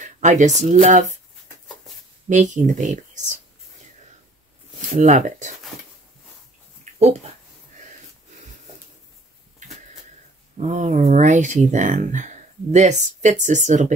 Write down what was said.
I just love making the babies. Love it. Oh. Alrighty then. This fits this little